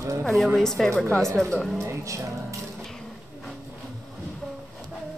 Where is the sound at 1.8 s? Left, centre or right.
Right.